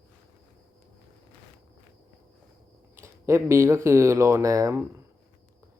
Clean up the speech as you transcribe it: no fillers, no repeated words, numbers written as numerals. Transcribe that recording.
FB ก็คือโรน้ำ